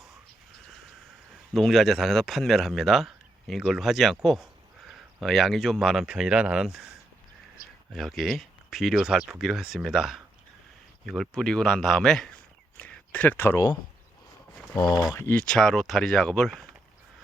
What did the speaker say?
농자재상에서 판매를 합니다. 이걸로 하지 않고 양이 좀 많은 편이라 나는 여기 비료 살포기로 했습니다. 이걸 뿌리고 난 다음에 트랙터로 2차 로타리 작업을.